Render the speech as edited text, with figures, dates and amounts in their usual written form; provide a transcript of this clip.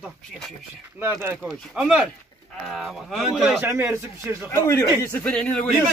مشي مشي مشي. الله يرضي عليك وجهي عمر. ها انت يجعل ما يرزق بشي رجل. ويلي وحدي سفر يعني. ويلي.